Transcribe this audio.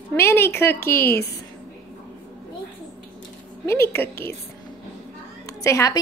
Mini cookies. Mini cookies. Say Happy